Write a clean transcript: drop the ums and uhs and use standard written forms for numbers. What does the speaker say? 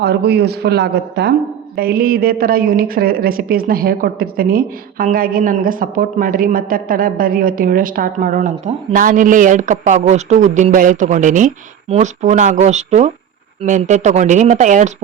ಅವ್ರಿಗೂ ಯೂಸ್ಫುಲ್ ಆಗುತ್ತಾ. ಡೈಲಿ ಇದೇ ಥರ ಯೂನಿಕ್ ರೆಸಿಪೀಸ್ನ ಹೇಳ್ಕೊಡ್ತಿರ್ತೀನಿ. ಹಾಗಾಗಿ ನನಗೆ ಸಪೋರ್ಟ್ ಮಾಡಿರಿ. ಮತ್ತೆ ತಡ, ಬರ್ರಿ ಇವತ್ತಿನ ವಿಡಿಯೋ ಸ್ಟಾರ್ಟ್ ಮಾಡೋಣ ಅಂತ. ನಾನಿಲ್ಲಿ 2 ಕಪ್ ಆಗುವಷ್ಟು ಉದ್ದಿನ ಬೇಳೆ ತೊಗೊಂಡೀನಿ, 3 ಸ್ಪೂನ್ ಆಗುವಷ್ಟು ಮೆಂತೆ ತೊಗೊಂಡಿನಿ ಮತ್ತು 2 ಸ್ಪೂನ್.